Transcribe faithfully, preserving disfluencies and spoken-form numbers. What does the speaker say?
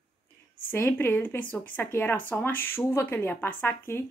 Sempre ele pensou que isso aqui era só uma chuva que ele ia passar aqui.